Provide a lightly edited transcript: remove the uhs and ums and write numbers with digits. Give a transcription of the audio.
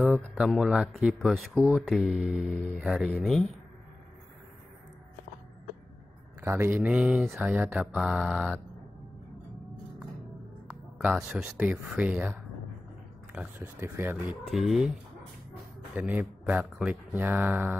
Ketemu lagi bosku di hari ini. Kali ini saya dapat kasus TV ya, kasus TV LED. Ini backlicknya.